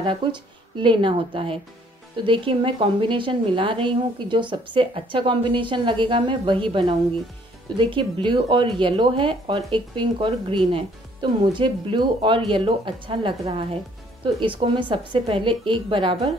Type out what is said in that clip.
कुछ लेना होता है। तो देखिए मैं कॉम्बिनेशन मिला रही हूँ कि जो सबसे अच्छा कॉम्बिनेशन लगेगा मैं वही बनाऊँगी। तो देखिए ब्लू और येलो है और एक पिंक और ग्रीन है, तो मुझे ब्लू और येलो अच्छा लग रहा है। तो इसको मैं सबसे पहले एक बराबर